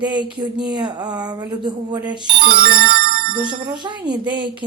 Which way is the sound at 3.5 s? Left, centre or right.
Centre.